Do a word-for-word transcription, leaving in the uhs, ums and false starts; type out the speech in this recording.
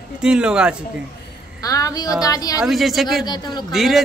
तीन लोग आ चुके हैं। हाँ, अभी वो दादी अभी जैसे कि धीरे।